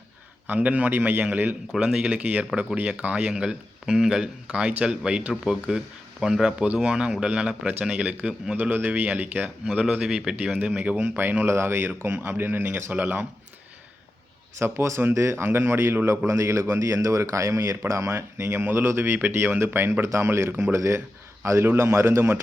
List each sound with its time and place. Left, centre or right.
0.4 s a man's voice: right
8.7 s a man's voice: right
9.9 s a man's voice: centre; by 11.4 s right
11.4 s speech: right
14.6 s a man's voice: right
16.2 s a man's voice: right